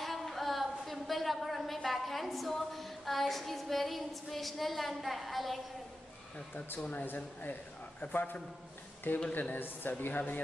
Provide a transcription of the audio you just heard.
Have pimple rubber on my backhand, so she is very inspirational and I like her. That's so nice. And apart from table tennis, do you have any